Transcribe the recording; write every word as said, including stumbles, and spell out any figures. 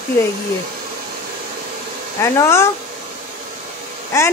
रहेगी ये। एनो।